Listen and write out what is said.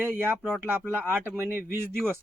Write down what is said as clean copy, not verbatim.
या प्लॉटला आपल्याला 8 महिने 20 दिवस.